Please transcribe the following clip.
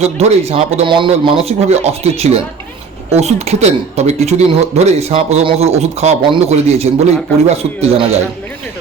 ধরেই শ্যামাপদ মণ্ডল মানসিকভাবে অস্থির ছিলেন, ওষুধ খেতেন। তবে কিছুদিন ধরে শ্যামাপদ মণ্ডল ওষুধ খাওয়া বন্ধ করে দিয়েছেন বলেই পরিবার সূত্রে জানা যায়।